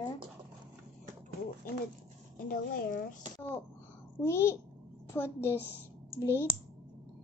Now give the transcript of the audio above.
In the layers. So we put this blade.